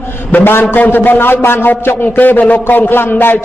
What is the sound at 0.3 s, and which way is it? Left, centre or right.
A man's voice, left.